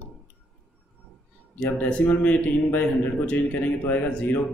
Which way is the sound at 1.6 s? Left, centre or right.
Left.